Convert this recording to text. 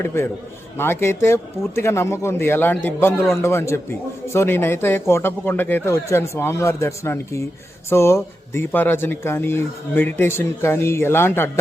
పడిపోయారు. నాకైతే పూర్తిగా నమ్మకం ఉంది ఎలాంటి ఇబ్బందులు ఉండవు అని చెప్పి. సో నేనైతే కోటప్పకొండకైతే వచ్చాను స్వామివారి దర్శనానికి. సో దీపారాజనకి కానీ మెడిటేషన్ కానీ ఎలాంటి